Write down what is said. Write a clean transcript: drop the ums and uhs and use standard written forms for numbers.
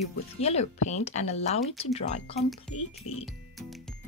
With yellow paint and allow it to dry completely.